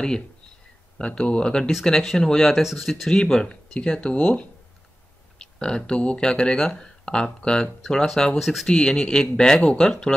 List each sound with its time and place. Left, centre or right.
0.9 s speech: centre
3.2 s speech: centre
8.6 s speech: centre